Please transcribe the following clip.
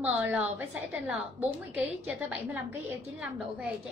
ML với size XL, 40 kg cho tới 75 kg, eo 95 đổ về cho.